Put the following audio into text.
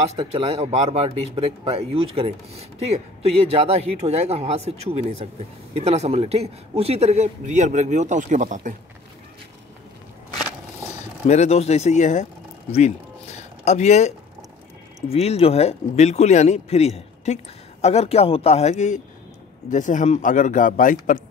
तक चलाएं और बार बार disc brake use करें, ठीक है, तो ये ज़्यादा हीट हो जाएगा, हम हाथ से छू भी नहीं सकते, इतना समझ लें, ठीक है। उसी तरह के रियर ब्रेक भी होता है, उसके बताते हैं मेरे दोस्त। जैसे ये है व्हील, अब ये व्हील जो है बिल्कुल यानी फ्री है, ठीक। अगर क्या होता है कि जैसे हम अगर बाइक पर